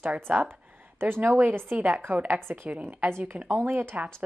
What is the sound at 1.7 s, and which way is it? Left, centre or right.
Speech, centre.